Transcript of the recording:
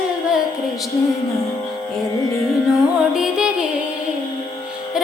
ಕೃಷ್ಣನ ಎಲ್ಲಿ ನೋಡಿದರೆ?